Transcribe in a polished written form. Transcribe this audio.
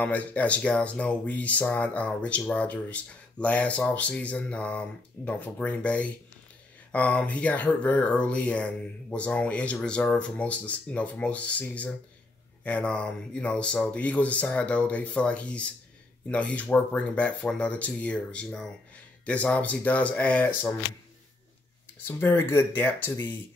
As you guys know, we signed Richard Rodgers last offseason, from Green Bay. He got hurt very early and was on injured reserve for most of the season. And so the Eagles decided, though, they feel like he's worth bringing back for another 2 years. You know, this obviously does add some very good depth to the